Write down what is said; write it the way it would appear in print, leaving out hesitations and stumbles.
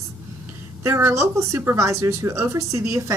There are local supervisors who oversee the